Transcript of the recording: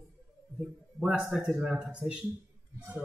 I think one aspect is around taxation. So